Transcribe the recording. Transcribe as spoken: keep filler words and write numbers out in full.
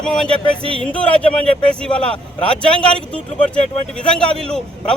అని చెప్పేసి, హిందూ రాజ్యం అని చెప్పేసి వాళ్ళ రాజ్యాంగానికి తూట్లు పొడిచేటువంటి విధంగా వీళ్ళు.